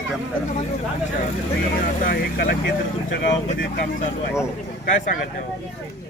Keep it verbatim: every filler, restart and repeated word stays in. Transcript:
अच्छा, तुम्ही आता हे कला केंद्र तुमच्या गावामध्ये काम चालू आहे, काय सांगाल त्यावर?